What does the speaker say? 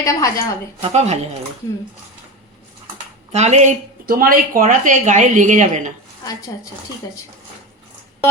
এটা ভাজা হবে। ভাপা ভাজা হবে। হুম। তাহলে এই তোমার এই কড়াতে গায়ে লেগে যাবে না। আচ্ছা আচ্ছা, ঠিক আছে।